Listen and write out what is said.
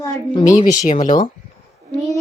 మీ విషయములో.